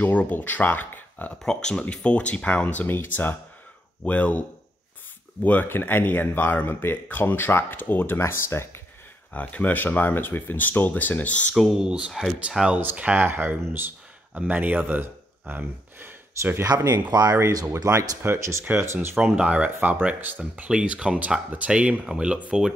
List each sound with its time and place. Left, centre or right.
0.0 s speech: left
1.4 s speech: centre; by 8.8 s left
9.3 s speech: centre
11.8 s speech: centre
12.1 s speech: centre
12.4 s speech: centre
16.6 s speech: right
18.2 s speech: right
19.1 s speech: centre